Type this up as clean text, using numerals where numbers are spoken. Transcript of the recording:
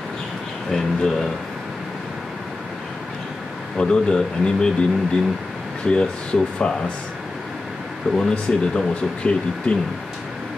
And although the anemia didn't clear so fast, the owner said the dog was okay eating.